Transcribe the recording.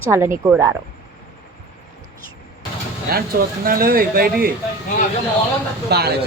చాలని కోరారు. చూస్తున్నాను బయటికి. బాగా.